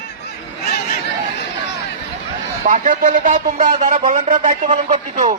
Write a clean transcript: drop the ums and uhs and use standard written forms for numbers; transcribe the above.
পাশে চলে যাও তোমরা যারা ভলান্টিয়ার দায়িত্ব পালন করতেছো।